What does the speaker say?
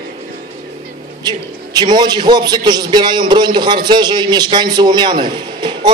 Ci młodzi chłopcy, którzy zbierają broń, to harcerze i mieszkańcy Łomianek.